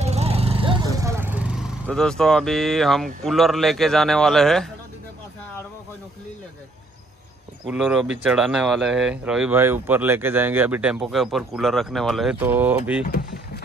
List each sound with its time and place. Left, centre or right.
0.0 s a sound: centre
0.9 s speech: centre
7.6 s speech: centre
13.0 s speech: left